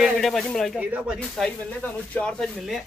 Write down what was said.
ریٹ ہے بھاجی ملائی دا؟ ایہدا بھاجی سائز ملنے تہانوں، چار سائز ملنے آ۔